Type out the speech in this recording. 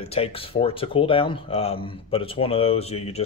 It takes for it to cool down, but it's one of those you just